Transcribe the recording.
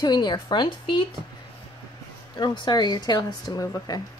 Between your front feet. Oh, sorry, your tail has to move. Okay.